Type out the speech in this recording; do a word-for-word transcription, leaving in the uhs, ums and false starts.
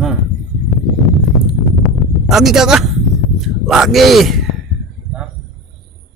Hmm. Lagi kakak. Lagi.